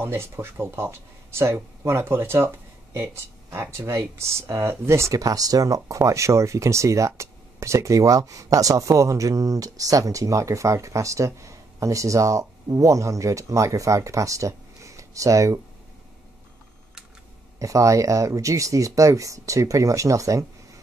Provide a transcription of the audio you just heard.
On this push-pull pot. So when I pull it up, it activates this capacitor. I'm not quite sure if you can see that particularly well. That's our 470 microfarad capacitor, and this is our 100 microfarad capacitor. So if I reduce these both to pretty much nothing,